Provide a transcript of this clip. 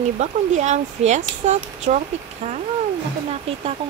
Iba kundi ang Fiesta Tropical. Naku, nakita ko.